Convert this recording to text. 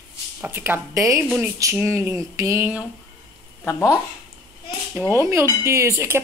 Pra ficar bem bonitinho, limpinho, tá bom? Oh, meu Deus, você quer